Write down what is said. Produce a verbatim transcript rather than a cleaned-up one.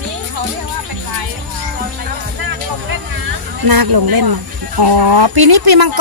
เขาเรียกว่าเป็นลาย นาคลงเล่นน้ำ นาคลงเล่นมาอ๋อ ปีนี้ปีมังก